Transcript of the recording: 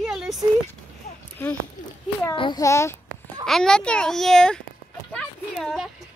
Here, Lucy. Here. Okay. I'm looking at you. Here.